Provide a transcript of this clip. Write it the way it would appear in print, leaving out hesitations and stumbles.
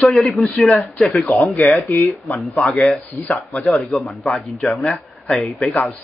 所以呢本書咧，即係佢講嘅一啲文化嘅史實，或者我哋叫文化現象咧，係比較。